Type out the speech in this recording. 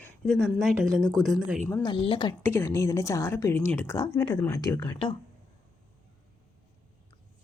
ഇത് നന്നായിട്ട് അതിലൊന്ന് കുതിർന്ന് കഴിയുമ്പം നല്ല കട്ടിക്ക് തന്നെ ഇതിന്റെ ചാറ് പിഴിഞ്ഞെടുക്കുക. എന്നിട്ടത് മാറ്റി വെക്കുക കേട്ടോ.